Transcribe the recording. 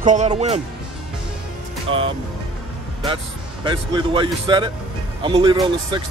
Call that a win. That's basically the way you set it. I'm gonna leave it on the 6.